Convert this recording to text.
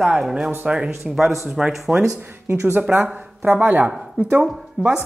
Né? Um celular, a gente tem vários smartphones que a gente usa para trabalhar. Então,